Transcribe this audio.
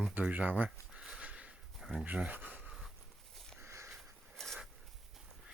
Dojrzałe. Także.